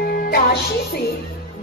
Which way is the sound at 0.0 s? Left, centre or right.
Left.